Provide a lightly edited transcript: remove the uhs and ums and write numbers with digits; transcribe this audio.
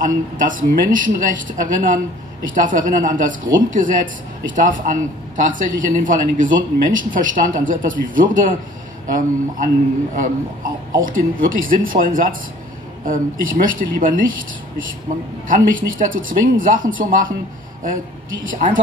An das Menschenrecht erinnern, ich darf erinnern an das Grundgesetz, ich darf an tatsächlich in dem Fall an den gesunden Menschenverstand, an so etwas wie Würde, an auch den wirklich sinnvollen Satz, ich möchte lieber nicht, man kann mich nicht dazu zwingen, Sachen zu machen, die ich einfach